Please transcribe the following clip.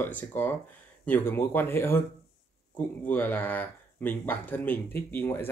Sẽ có nhiều cái mối quan hệ hơn, cũng vừa là mình bản thân mình thích đi ngoại.